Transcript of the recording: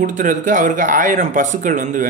கொடுத்துறதுக்கு அவருக்கு 1000 பசுக்கள் வந்து.